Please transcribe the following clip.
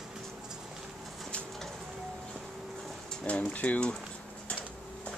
And two.